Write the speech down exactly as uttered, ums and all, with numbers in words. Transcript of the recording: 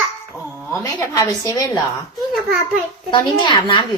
อ๋อ แม่จะพาไปเซเว่นเหรอ นี่จะพาไป ตอนนี้แม่อาบน้ำอยู่